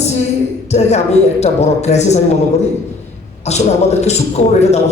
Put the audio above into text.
এটাকে আমি একটা বড় ক্রাইসিস আমি মনে করি। আসলে আমাদেরকে সূক্ষ্মভাবে এটা দেওয়া।